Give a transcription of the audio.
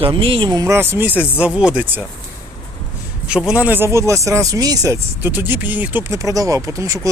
Мінімум раз в місяць заводиться. Щоб вона не заводилась раз в місяць, то тоді б її ніхто б не продавав, тому що коли